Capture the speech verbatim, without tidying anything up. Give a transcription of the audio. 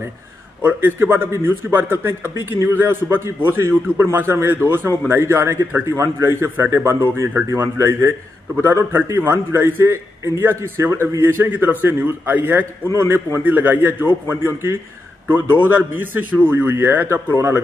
और इसके बाद अभी न्यूज़ की बात करते हैं। अभी की न्यूज़ है सुबह की, बहुत से यूट्यूबर माशा मेरे दोस्त हैं वो बनाई जा रहे हैं कि इकतीस जुलाई से फ्लाइटें बंद हो गई हैं, इकतीस जुलाई से। तो बता दो इकतीस जुलाई से इंडिया की सिविल एविएशन की तरफ से न्यूज़ आई है कि उन्होंने पाबंदी लगाई है, जो पाबंदी उनकी तो दो हज़ार बीस से शुरू हुई हुई है जब कोरोना लगा।